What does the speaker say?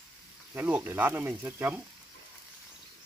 Sẽ luộc để lát nữa mình sẽ chấm.